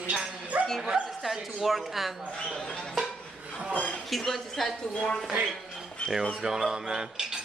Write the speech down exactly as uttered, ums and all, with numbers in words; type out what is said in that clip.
And he wants to start to work. Um, he's going to start to work. Um, Hey, what's going on, man?